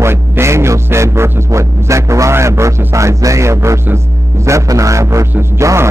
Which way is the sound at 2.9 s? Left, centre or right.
Right.